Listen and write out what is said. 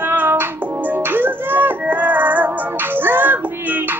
You gotta love me.